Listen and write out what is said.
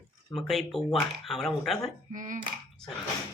મકાઈ પૌવા આવડા મોટા થાય. સરસ.